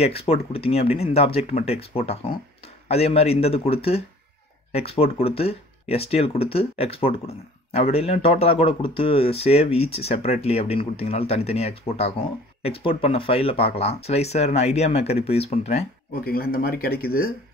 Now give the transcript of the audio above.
Export கொடுத்தீங்க அப்படின்னா இந்த ஆப்ஜெக்ட் மட்டும் எக்ஸ்போர்ட் ஆகும். அதே மாதிரி இந்த இது கொடுத்து எக்ஸ்போர்ட் கொடுத்து STL கொடுத்து எக்ஸ்போர்ட் கொடுங்க. அப்படி இல்லைன்னா டோட்டலாக கூட கொடுத்து save each separately அப்படின்னு கொடுத்தீங்கனாலும் தனித்தனியாக எக்ஸ்போர்ட் ஆகும். எக்ஸ்போர்ட் பண்ண ஃபைலை பார்க்கலாம். ஸ்லைசர் நான் ஐடியா மேக்கர் இப்போ யூஸ் பண்ணுறேன். ஓகேங்களா, இந்த மாதிரி கிடைக்குது.